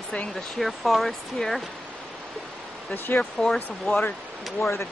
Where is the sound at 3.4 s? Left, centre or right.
Centre.